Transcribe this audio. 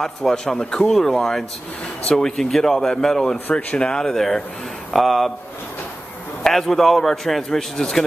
Hotflush on the cooler lines so we can get all that metal and friction out of there. As with all of our transmissions, it's going